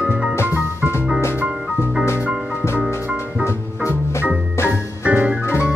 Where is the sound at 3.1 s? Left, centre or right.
Left.